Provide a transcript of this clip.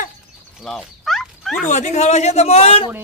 લાવ. કોણ વધી ખાવા છે તમાર?